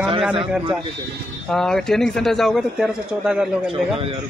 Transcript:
आने आने का खर्चा। हाँ, अगर ट्रेनिंग सेंटर जाओगे तो 13 से 14 हज़ार लोग लेगा।